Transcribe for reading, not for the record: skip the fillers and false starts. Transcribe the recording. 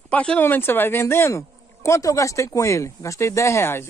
A partir do momento que você vai vendendo, quanto eu gastei com ele? Gastei 10 reais.